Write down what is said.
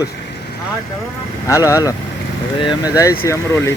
હા, ચલો. હાલો હાલો, હવે અમે જાય છીએ અમરોલી.